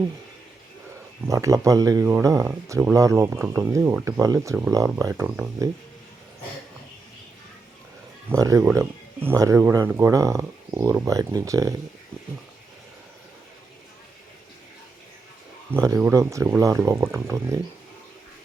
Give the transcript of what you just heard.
బట్లపల్లి కూడా RRR లోపల ఉంటుంది. వట్టిపల్లి RRR బయట ఉంటుంది. మర్రిగూడెంకి కూడా ఊరు బయట నుంచే. మర్రిగూడెం RRR లోపల ఉంటుంది.